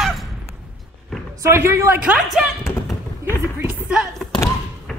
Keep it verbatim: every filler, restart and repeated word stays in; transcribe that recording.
So I hear you like content! You guys are pretty sus.